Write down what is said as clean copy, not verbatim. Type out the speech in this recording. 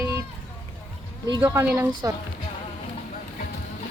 Ligo kami ng surf.